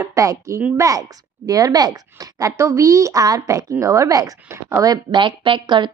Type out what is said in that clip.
Packing their bags, કાં તો we are packing our bags. હવે બેગ પેક.